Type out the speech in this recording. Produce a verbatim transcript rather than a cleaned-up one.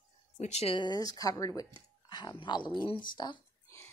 which is covered with um, Halloween stuff.